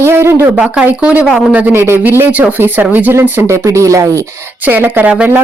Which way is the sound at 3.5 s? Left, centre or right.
Right.